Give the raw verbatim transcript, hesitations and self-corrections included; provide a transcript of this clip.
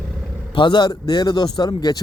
Pazar değerli dostlarım geçen